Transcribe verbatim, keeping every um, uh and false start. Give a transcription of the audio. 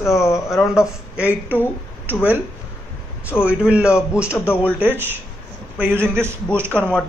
Uh, around of eight to twelve. So it will uh, boost up the voltage by using this boost converter.